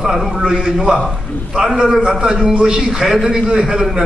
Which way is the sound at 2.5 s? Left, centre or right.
Right.